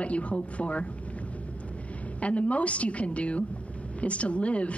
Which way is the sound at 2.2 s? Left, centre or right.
Left.